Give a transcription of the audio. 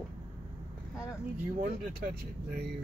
I don't need You wanted to touch it. Now you.